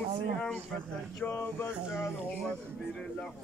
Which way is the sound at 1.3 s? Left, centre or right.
Left.